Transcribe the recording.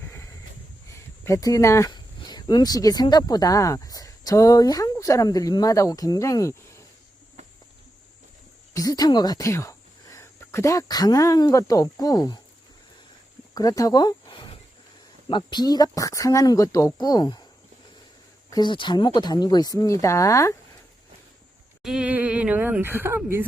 베트남 음식이 생각보다 저희 한국 사람들 입맛하고 굉장히 비슷한 것 같아요. 그닥 강한 것도 없고, 그렇다고 막 비위가 팍 상하는 것도 없고, 그래서 잘 먹고 다니고 있습니다. 여기는.